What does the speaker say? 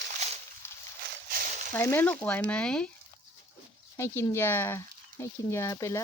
ไหวไหมลูกไหวไหม ให้กินยา ให้กินยาไปแล้ว